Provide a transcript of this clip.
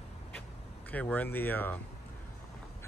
Okay, we're in the